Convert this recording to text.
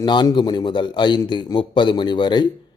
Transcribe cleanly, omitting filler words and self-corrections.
4 மணி முதல் 5:30 மணி வரை.